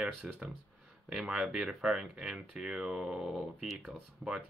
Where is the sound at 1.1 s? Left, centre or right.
Centre.